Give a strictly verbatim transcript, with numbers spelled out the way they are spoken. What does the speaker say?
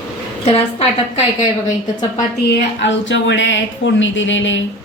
तर आज ताटात काय काय बघा, इथं चपाती आहे, आळूच्या वड्या आहेत फोडणी दिलेले.